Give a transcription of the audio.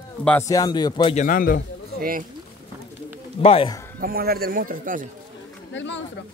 Vaciando y después llenando. Sí. Vaya. Vamos a hablar del monstruo entonces. Del monstruo.